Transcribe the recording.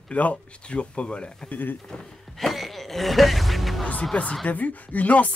Non, je suis toujours pas malin. Je sais pas si t'as vu, une enceinte.